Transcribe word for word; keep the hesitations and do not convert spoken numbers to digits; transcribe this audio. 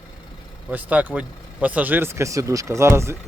Ось так от пасажирська сідушка. Зараз.